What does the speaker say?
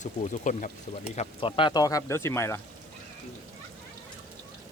สุภูทุกคนครับ สวัสดีครับ ถอดป้าต่อครับ เดี๋ยวสิใหม่ละ